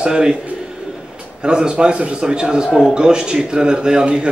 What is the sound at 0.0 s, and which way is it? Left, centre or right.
Speech, centre.